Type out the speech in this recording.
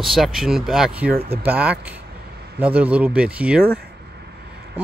Section back here at the back, another little bit here.